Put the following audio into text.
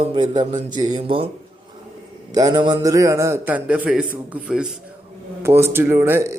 വിതരണം ചെയ്യുമ്പോൾ ധനമന്ത്രിയാണ് തന്റെ ഫേസ്ബുക്ക് പോസ്റ്റിലൂടെ.